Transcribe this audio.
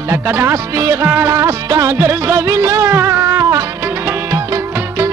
لکه د اسپې غاړه اسکا ګرځوي نه.